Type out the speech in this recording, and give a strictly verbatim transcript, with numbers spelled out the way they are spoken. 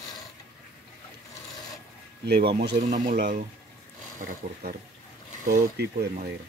Le vamos a hacer un amolado para cortar todo tipo de madera.